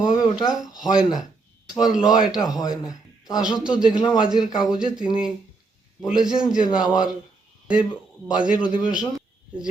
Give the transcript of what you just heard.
ওটা হয় না, পার ল এটা হয় না। তা সত্ত্বেও দেখলাম আজকের কাগজে তিনি বলেছেন যে না, আমার বাজেট অধিবেশন।